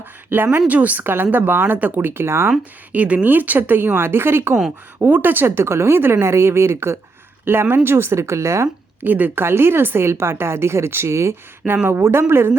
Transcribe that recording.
Lemon juice கலந்த பானத்தை குடிக்கலாம். இது நீர்ச்சத்தையும் அதிகரிக்கும், ஊட்டச்சத்துக்களும் இதில் நிறையவே இருக்குது. லெமன் ஜூஸ் இருக்குல்ல, இது கல்லீரல் செயல்பாட்டை அதிகரித்து நம்ம உடம்புலேருந்து